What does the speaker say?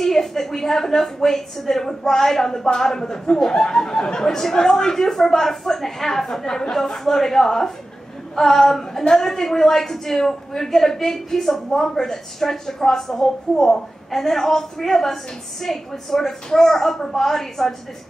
If that we'd have enough weight so that it would ride on the bottom of the pool, which it would only do for about a foot and a half, and then it would go floating off. Another thing we like to do, we would get a big piece of lumber that stretched across the whole pool, and then all three of us in sync would sort of throw our upper bodies onto this